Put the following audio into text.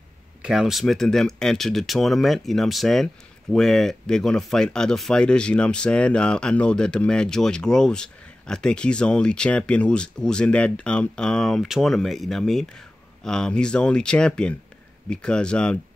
Callum Smith and them entered the tournament, you know what I'm saying, where they're going to fight other fighters, you know what I'm saying? I know that the man George Groves, I think he's the only champion who's in that tournament, you know what I mean? He's the only champion because